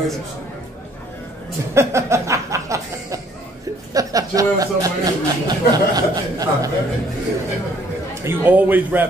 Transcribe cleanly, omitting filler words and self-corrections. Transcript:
Get your ass up my interview. You always rap.